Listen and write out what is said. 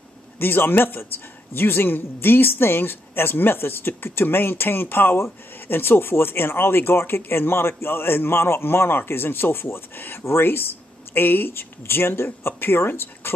These are methods, using these things as methods to maintain power and so forth in oligarchic and monarchies and so forth. Race, age, gender, appearance,